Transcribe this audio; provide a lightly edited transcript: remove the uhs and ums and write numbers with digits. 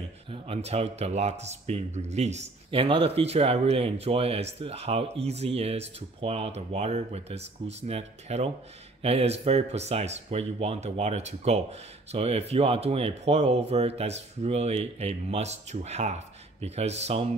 Until the lock is being released. Another feature I really enjoy is how easy it is to pour out the water with this Goosekneck kettle. And it's very precise where you want the water to go. So if you are doing a pour over, that's really a must to have, because some